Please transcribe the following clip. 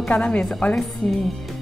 Colocar na mesa. Olha assim.